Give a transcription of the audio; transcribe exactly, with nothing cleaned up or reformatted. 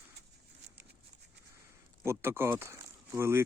От така от велика.